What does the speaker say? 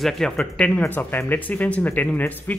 Exactly after 10 minutes of time. Let's see friends, in the 10 minutes which